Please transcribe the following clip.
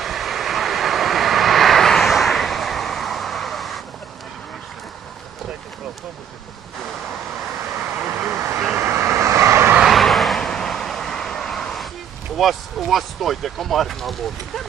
У вас стойте, комар на лобі.